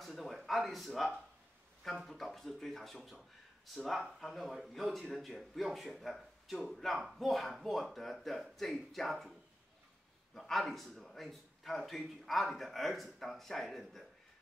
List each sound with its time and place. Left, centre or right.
0.0 s a sound: centre
2.0 s speech: centre
10.3 s speech: centre